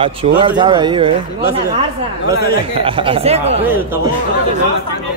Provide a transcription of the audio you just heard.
Sugar sabe ahí, ¿ves? Una garza. ¡Qué seco!